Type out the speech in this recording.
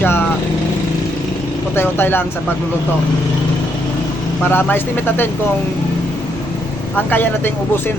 Siya utay-utay lang sa pagluluto para ma-estimate natin kung ang kaya nating ubusin.